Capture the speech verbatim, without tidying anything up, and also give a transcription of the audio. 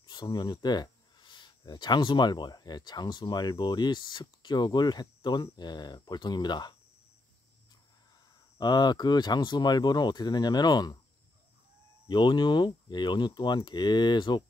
추석 연휴 때 장수말벌, 예, 장수말벌이 습격을 했던 예, 벌통입니다. 아, 그 장수말벌은 어떻게 되느냐면은 연휴, 예, 연휴 동안 계속